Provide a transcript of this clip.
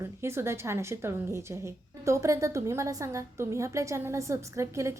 ही सुद्धा छान अशी तळून घ्यायची आहे. तोपर्यंत तुम्ही मला सांगा, तुम्ही आपल्या चॅनलला सबस्क्राईब केलं की?